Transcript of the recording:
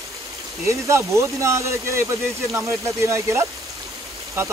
ඒ නිසා බෝධිනාගල කියලා මේ ප්‍රදේශයේ නම වැටලා තියෙනවා කියලත්.